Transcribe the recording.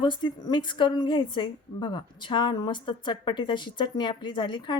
व्यवस्थित मिक्स करून घ्यायचंय. बघा, छान मस्त चटपटीत अशी चटणी आपली झाली.